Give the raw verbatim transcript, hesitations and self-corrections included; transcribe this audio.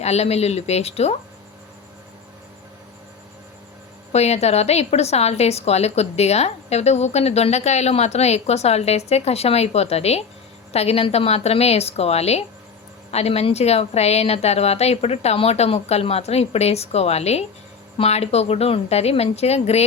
అల్లం వెల్లుల్లి పేస్టు పోయిన తర్వాత ఇప్పుడు సాల్ట్ వేసుకోవాలి కొద్దిగా. లేకపోతే ఊకని దొండకాయలో మాత్రం ఎక్కువ సాల్ట్ వేస్తే కషం అయిపోతుంది. తగినంత మాత్రమే వేసుకోవాలి. అది మంచిగా ఫ్రై అయిన తర్వాత ఇప్పుడు టమోటా ముక్కలు మాత్రం ఇప్పుడు వేసుకోవాలి. మాడిపోకుండా ఉంటుంది మంచిగా గ్రేవీ.